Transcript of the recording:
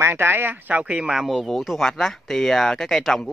Mang trái á, sau khi mà mùa vụ thu hoạch đó thì cái cây trồng của.